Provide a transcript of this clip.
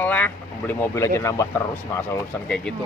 Beli mobil aja nambah terus, masa urusan kayak gitu.